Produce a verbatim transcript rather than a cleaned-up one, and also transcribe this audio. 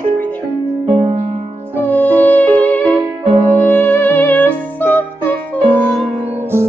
Three there.